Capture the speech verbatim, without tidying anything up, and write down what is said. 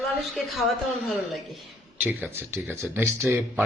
মানুষকে খাওয়াতে আমার ভালো লাগে। ঠিক আছে, ঠিক আছে, নেক্সট।